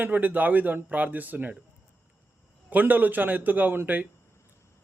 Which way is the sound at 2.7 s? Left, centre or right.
Right.